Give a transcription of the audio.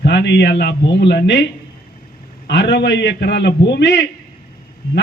కానీ ఇలా భూములన్నీ 60 ఎకరాల భూమి.